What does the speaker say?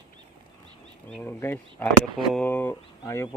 Oh guys, ayaw po.